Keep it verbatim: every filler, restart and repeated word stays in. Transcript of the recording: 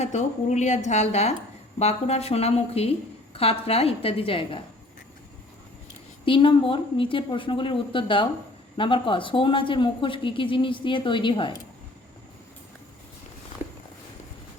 পুরুলিয়ার ঝালদা, বাঁকুড়ার সোনামুখী, খাতড়া ইত্যাদি জায়গা। তিন নম্বর, নিচের প্রশ্নগুলির উত্তর দাও। নাম্বার ক, ছৌ নাচের মুখোশ কী কী জিনিস দিয়ে তৈরি হয়?